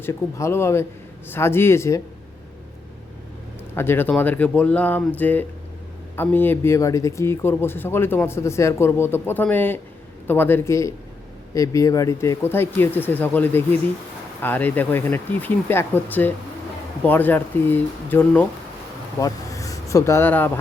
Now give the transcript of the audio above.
খুব ভালোভাবে সাজিয়েছে। আর যেটা তোমাদেরকে বললাম যে আমি এই বিয়ে বাড়িতে কী করবো সে সকলেই তোমার সাথে শেয়ার করব। তো প্রথমে তোমাদেরকে এই বিয়ে বাড়িতে কোথায় কী হচ্ছে সে সকলেই দেখিয়ে দিই। আর এই দেখো এখানে টিফিন প্যাক হচ্ছে বরযাত্রীর জন্য। সব দাদারা।